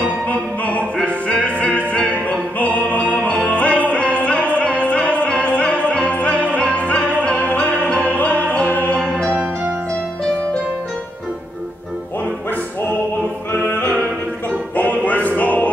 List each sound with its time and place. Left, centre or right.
0.3 s music: left
8.9 s music: centre
13.5 s music: left